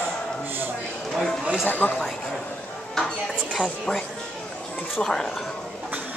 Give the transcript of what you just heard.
What does that look like? It's Kev Britt in Florida.